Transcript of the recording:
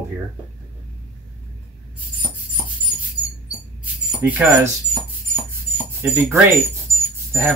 Here, because it'd be great to have